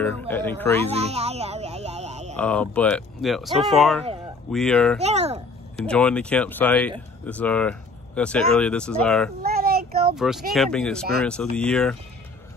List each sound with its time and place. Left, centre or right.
0.3 s speech: centre
0.8 s snake: centre
2.3 s speech: centre
5.0 s a child's voice: centre
5.9 s speech: centre
9.4 s child singing: right
10.1 s speech: centre